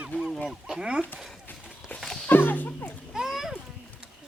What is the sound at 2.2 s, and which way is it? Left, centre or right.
Music, left.